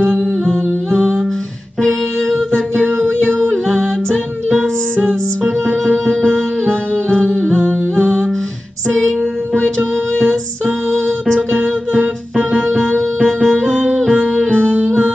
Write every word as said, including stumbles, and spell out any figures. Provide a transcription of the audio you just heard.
La la la. Hail the new Yule lads and lasses, fa la la la la la la la la. Sing we joyous all together, fa la la la la la la la.